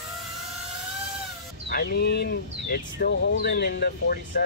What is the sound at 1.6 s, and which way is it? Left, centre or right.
Speech, left.